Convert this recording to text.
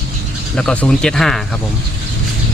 แล้วก็075ครับผม